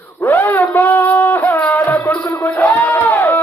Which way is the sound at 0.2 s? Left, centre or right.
Left.